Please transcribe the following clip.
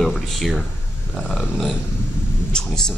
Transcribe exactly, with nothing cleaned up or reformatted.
Over to here, uh, twenty-seven.